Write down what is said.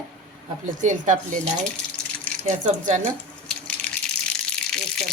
आपलं तेल तापलेलं आहे. या चमच्यानं एक.